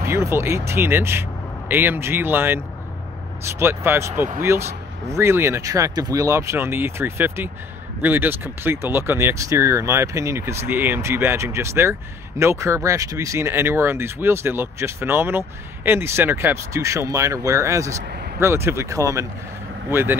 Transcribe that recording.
Beautiful 18-inch AMG line split 5-spoke wheels. Really an attractive wheel option on the E350. Really does complete the look on the exterior in my opinion. You can see the AMG badging just there. No curb rash to be seen anywhere on these wheels. They look just phenomenal. And the center caps do show minor wear, as is relatively common with an